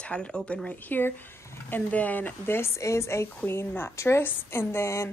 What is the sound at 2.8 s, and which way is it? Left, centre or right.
Speech, left.